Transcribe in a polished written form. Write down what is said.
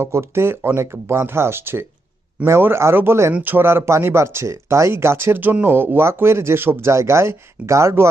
করতে অনেক বাধা আসছে। মেয়র আরও বলেন, ছড়ার পানি বাড়ছে, তাই গাছের জন্য ওয়াকওয়ের যেসব জায়গায় গার্ড।